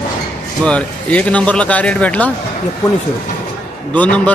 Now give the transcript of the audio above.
बर, एक नंबरला काय रेट भेटला? 1900 रुपये. दोन नंबर.